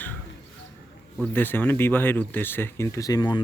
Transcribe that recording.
উদ্দেশ্যে, মানে বিবাহের উদ্দেশ্যে, কিন্তু সেই মণ্ডপ।